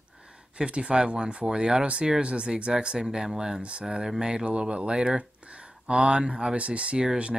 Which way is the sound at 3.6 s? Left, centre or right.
Right.